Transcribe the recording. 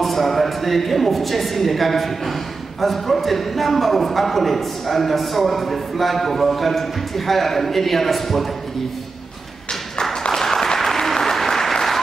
Sir, that the game of chess in the country has brought a number of accolades and has soared the flag of our country pretty higher than any other sport, I believe.